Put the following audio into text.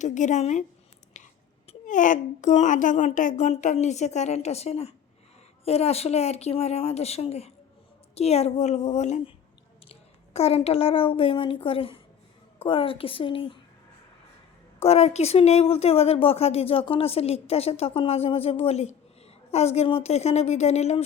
গ্রামে আধা ঘন্টা 1 ঘন্টার নিচে কারেন্ট আসে না। এরা আসলে আর কি মারে আমাদের সঙ্গে, কি আর বলবো বলেন। কারেন্টওয়ালারাও বেইমানি করে, করার কিছু নেই, করার কিছু নেই বলতে ওদের বকা দিই, যখন আসে লিখতে আসে তখন মাঝে মাঝে বলি। আজকের মতো এখানে বিদায় নিলাম।